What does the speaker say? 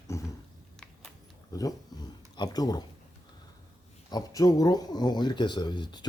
그죠? 앞쪽으로 이렇게 했어요.